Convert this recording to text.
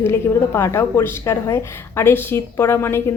ধুলে কী বলতো পাটাও পরিষ্কার হয়। আর এই শীত পড়া মানে কিন্তু।